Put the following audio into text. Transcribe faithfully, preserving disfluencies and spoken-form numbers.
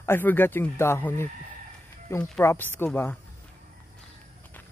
I forgot yung dahon, yung, yung props ko ba?